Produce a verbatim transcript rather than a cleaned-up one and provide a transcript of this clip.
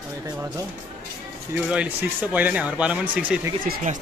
अब यतैबाट जाउँ। यो अहिले सिक्स छ, पहिला नै हाम्रो पालामा पनि सिक्सै थियो कि सिक्स क्लास।